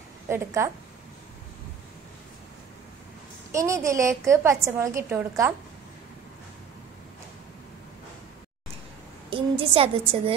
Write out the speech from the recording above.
എടുക്കാം. ഇനി ഇതിലേക്ക് പച്ചമുളക് ഇട്ട് കൊടുക്കാം. ഇഞ്ചി ചതച്ചത്.